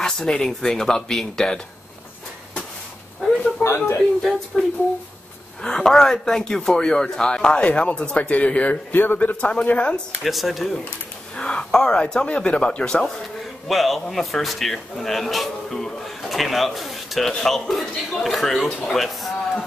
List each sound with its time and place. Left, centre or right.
0.3 s speech: centre
3.6 s a man's voice: left
4.5 s speech: centre
10.2 s a man's voice: centre
11.3 s speech: centre
13.7 s a man's voice: centre